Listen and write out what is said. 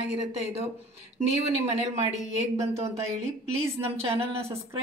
ಆಗಿರುತ್ತೆ ಇದು. ನೀವು ನಿಮ್ಮ ಮನೇಲಿ ಮಾಡಿ ಹೇಗೆ ಬಂತು ಅಂತ ಹೇಳಿ. ಪ್ಲೀಸ್ ನಮ್ಮ ಚಾನಲ್ನ ಸಬ್ಸ್ಕ್ರೈಬ್.